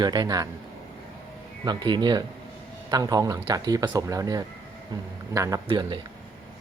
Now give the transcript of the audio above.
ได้นาน บางทีเนี่ย ตั้งท้องหลังจากที่ผสมแล้วเนี่ย นานนับเดือนเลย